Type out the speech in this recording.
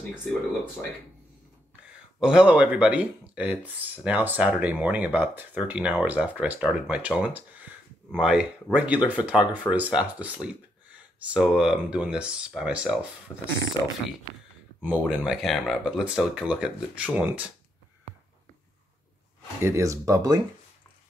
You can see what it looks like. Well, hello everybody. It's now Saturday morning, about 13 hours after I started my cholent. My regular photographer is fast asleep, so I'm doing this by myself with a selfie mode in my camera. But let's take a look at the cholent. It is bubbling.